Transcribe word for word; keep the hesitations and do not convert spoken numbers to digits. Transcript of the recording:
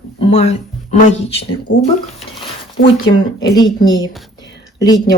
Магічний кубик. Потім літній, літня.